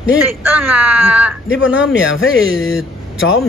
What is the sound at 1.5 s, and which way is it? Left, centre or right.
Speech, left.